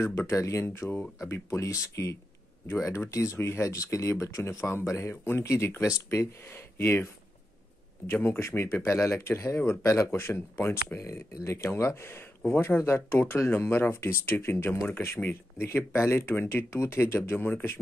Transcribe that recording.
Battalion जो अभी police की जो एडवर्टीज़ हुई है, जिसके लिए बच्चों ने फॉर्म भरे हैं, उनकी रिक्वेस्ट पे ये जम्मू कश्मीर पे पहला लेक्चर है और पहला क्वेश्चन पॉइंट्स में लेके आऊँगा। What are the total number of district in Jammu and Kashmir? देखिए, पहले 22 थे जब जम्मू एंड कश्मीर।